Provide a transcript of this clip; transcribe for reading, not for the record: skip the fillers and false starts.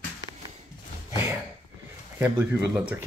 Man, I can't believe people would let their